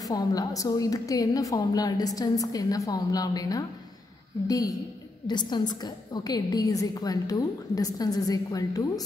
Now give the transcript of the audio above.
Formula. So இதுக்கு என்ன formula, டிஸ்டன்ஸ்க்கு என்ன ஃபார்முலா அப்படின்னா D டிஸ்டன்ஸ்க்கு, okay, D is equal to distance is equal to.